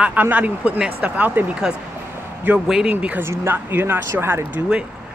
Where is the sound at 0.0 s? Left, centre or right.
Right.